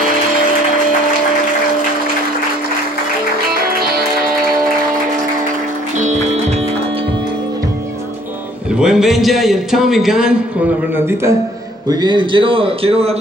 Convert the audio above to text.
El buen Benja y el Tommy Gun con la Fernandita. Muy bien, quiero darle.